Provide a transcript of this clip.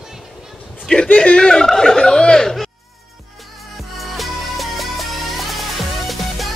つけてへんやんけ、おい。